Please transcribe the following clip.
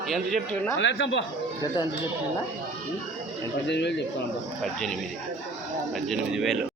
ఎంత చెప్తున్నా జత? ఎంత చెప్తున్నా? 18,000 చెప్తాను. 18,000.